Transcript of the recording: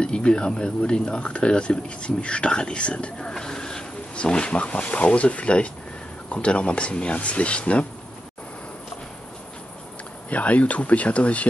Igel haben ja so den Nachteil, dass sie wirklich ziemlich stachelig sind. So, ich mach mal Pause, vielleicht kommt ja noch mal ein bisschen mehr ans Licht, ne? Ja, hi YouTube, ich hatte euch